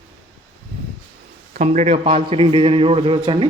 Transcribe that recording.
కంప్లీట్గా Paul ceiling design కూడా చూడొచ్చండి.